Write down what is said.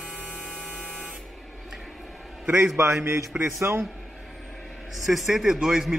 3 bar e meio de pressão, 62